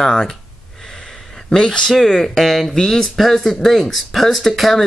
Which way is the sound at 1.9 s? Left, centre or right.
Centre.